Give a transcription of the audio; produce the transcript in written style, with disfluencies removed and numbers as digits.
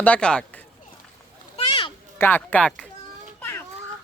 সাদা কাক, কাক কাক।